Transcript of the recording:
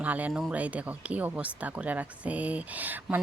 হালে নোংরাই দেখো কি অবস্থা করে রাখছে। মানে।